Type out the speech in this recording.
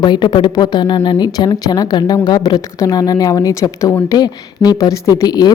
బయటపడిపోతానని క్షణ క్షణ గండంగా బ్రతుకుతున్నానని అవని చెప్తూ ఉంటే నీ పరిస్థితి ఏ